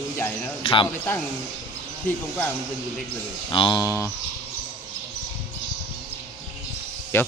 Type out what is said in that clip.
ดูใหญ่นะ ครับ เอาไปตั้งที่กว้างๆมันจะดูเล็กไปเลย อ๋อ เดี๋ยว